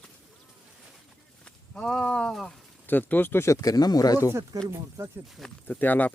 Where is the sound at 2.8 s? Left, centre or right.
Left.